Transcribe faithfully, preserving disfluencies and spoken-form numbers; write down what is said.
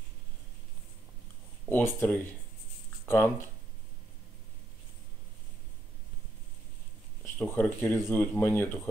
Острый кант, что характеризует монету.